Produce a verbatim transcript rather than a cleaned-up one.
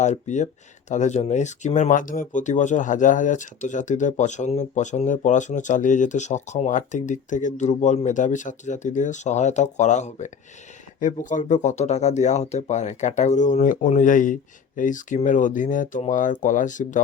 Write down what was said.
RPF তাদের জন্য। এই স্কিমের মাধ্যমে প্রতি বছর হাজার হাজার ছাত্রছাত্রীদের পছন্দ পছন্দের পড়াশুনো চালিয়ে যেতে সক্ষম আর্থিক দিক থেকে দুর্বল মেধাবী ছাত্রছাত্রীদের সহায়তা করা হবে। এই প্রকল্পে কত টাকা দেওয়া হতে পারে? ক্যাটাগরি অনুযায়ী এই স্কিমের অধীনে তোমার স্কলারশিপ দেওয়া।